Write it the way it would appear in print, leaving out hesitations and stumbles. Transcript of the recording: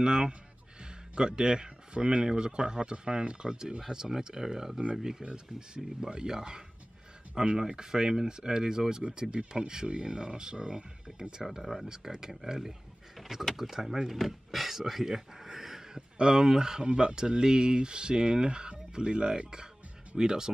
Now, got there for a minute. It was quite hard to find because it had some next area. I don't know if you guys can see, but yeah, I'm like 30 minutes early. It's always good to be punctual, you know, so they can tell that, right, this guy came early. He's got good time management. So yeah, I'm about to leave soon. Probably like read up some.